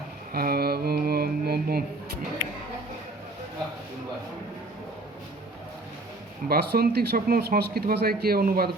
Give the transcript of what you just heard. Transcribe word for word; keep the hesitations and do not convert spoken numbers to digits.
আহ, উম, উম, বাসন্তিক স্বপ্ন সংস্কৃত ভাষায় কে অনুবাদ?